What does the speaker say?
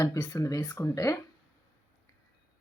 అనిపిస్తుంది వేసుకుంటే.